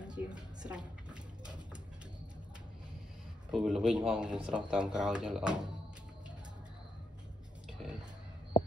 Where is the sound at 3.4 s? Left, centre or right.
Centre.